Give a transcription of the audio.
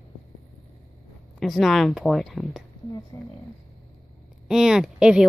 It's not important. Yes, it is. And if you